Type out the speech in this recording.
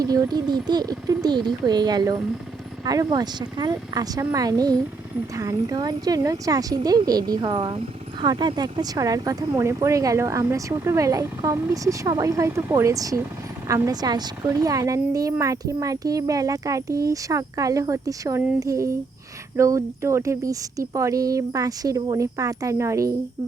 ভিডিওটি দিতে একটু দেরি হয়ে গেল। আর বর্ষাকাল আসা মানেই ধান রোয়ার জন্য চাষিদের রেডি হওয়া। হঠাৎ একটা ছড়ার কথা মনে পড়ে গেল। আমরা ছোটোবেলায় কম বেশি সবাই হয়তো পড়েছি। আমরা চাষ করি আনন্দে, মাঠে মাঠে বেলা কাটি সকাল হতে সন্ধে, রৌদ্র ওঠে বৃষ্টি পড়ে, বাঁশের বনে পাতা নড়ে।